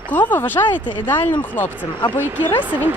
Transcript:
Кого ви вважаєте ідеальним хлопцем або які риси він